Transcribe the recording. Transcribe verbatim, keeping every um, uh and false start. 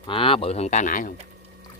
À, bự hơn cá nãy không?